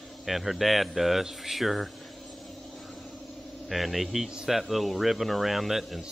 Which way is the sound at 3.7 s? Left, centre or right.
Centre.